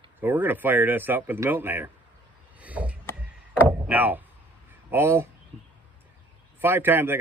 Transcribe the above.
So we're gonna fire this up with Miltonator. Now, all 5 times I